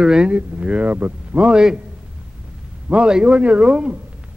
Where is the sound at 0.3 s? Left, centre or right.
Right.